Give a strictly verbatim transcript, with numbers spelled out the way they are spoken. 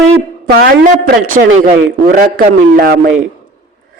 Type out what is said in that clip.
பல பிரச்சனைகள், உறக்கம் இல்லாமல்.